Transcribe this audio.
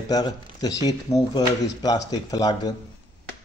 The sheet move this plastic flag.